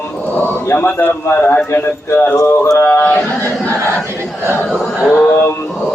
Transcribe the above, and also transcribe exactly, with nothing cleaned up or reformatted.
யம தர்மராஜனுக்கு அரோகரா. ஓம்.